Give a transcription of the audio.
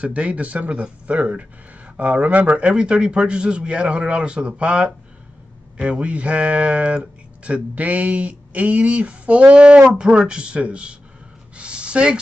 Today, December the 3rd. Remember, every 30 purchases, we add $100 to the pot. And we had today 84 purchases. 6